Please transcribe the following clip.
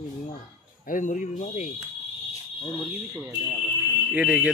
बीमार, अरे मुर्गी बीमार है, अरे मुर्गी भी छोड़ जाते हैं यहाँ पर। ये देखिए।